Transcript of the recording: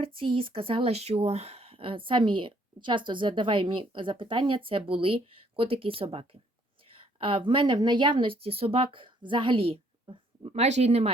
Сказала, що самі часто задаваємі запитання — це були котики і собаки. В мене в наявності собак взагалі майже й немає.